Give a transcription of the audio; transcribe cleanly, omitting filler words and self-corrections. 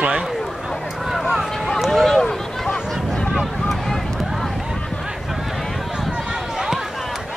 Play.